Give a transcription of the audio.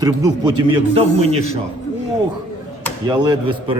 Стрибнув, потім як дав мені шах. Ох, я ледве.